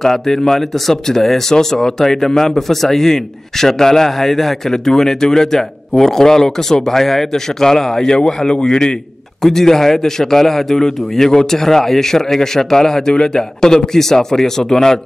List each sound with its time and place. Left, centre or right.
0.0 s a man's voice: centre